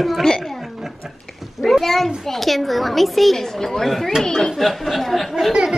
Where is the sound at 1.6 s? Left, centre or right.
Centre.